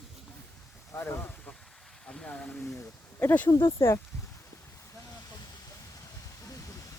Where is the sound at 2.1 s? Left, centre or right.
Centre.